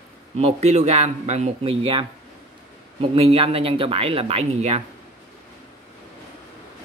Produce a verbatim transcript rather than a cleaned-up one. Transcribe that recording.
một ki lô gam bằng một nghìn gam. một nghìn gam ta nhân cho bảy là bảy nghìn gam.